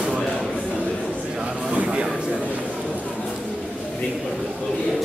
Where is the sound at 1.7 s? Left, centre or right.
Right.